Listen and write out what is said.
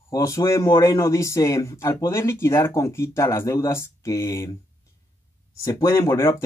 Josué Moreno dice, al poder liquidar con quita las deudas que se pueden volver a obtener.